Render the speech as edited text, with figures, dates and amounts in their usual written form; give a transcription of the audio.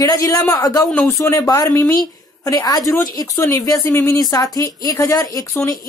ખેડા જિલ્લામાં અગાઉ 912 મીમી અને આજ રોજ 189 મીમીની સાથે 1101.